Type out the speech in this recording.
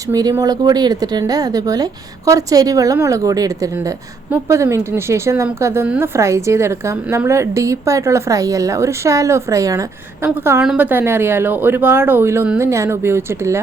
കാശ്മീരി മുളക് പൊടി എടുത്തിട്ടുണ്ട്. അതുപോലെ കുറച്ച് എരിവുള്ള മുളക് പൊടി എടുത്തിട്ടുണ്ട്. 30 മിനിറ്റിന് ശേഷം നമുക്കതൊന്ന് ഫ്രൈ ചെയ്തെടുക്കാം. നമ്മൾ ഡീപ്പായിട്ടുള്ള ഫ്രൈ അല്ല, ഒരു ഷാലോ ഫ്രൈ ആണ്. നമുക്ക് കാണുമ്പോൾ തന്നെ അറിയാലോ, ഒരുപാട് ഓയിലൊന്നും ഞാൻ ഉപയോഗിച്ചിട്ടില്ല.